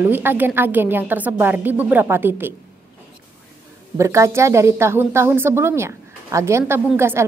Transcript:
Melalui agen-agen yang tersebar di beberapa titik. Berkaca dari tahun-tahun sebelumnya, agen tabung gas.